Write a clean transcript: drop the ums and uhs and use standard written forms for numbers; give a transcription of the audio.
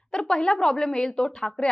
तर पहिला प्रॉब्लेम येईल तो ठाकरे.